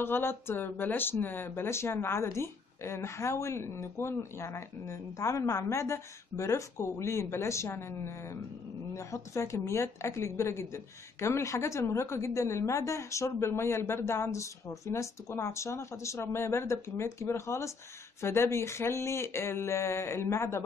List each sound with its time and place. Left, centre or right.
0.0 s speech: left